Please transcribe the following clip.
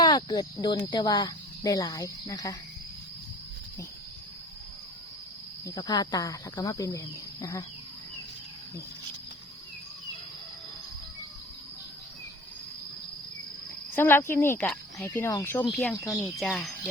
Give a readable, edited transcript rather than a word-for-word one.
เกิดดนแต่ว่าได้หลายนะคะ นี่ก็ผ้าตาแล้วก็มาเป็นแบบนี้นะคะ นี่ สำหรับคลิปนี้กะให้พี่น้องชมเพียงเท่านี้จ้า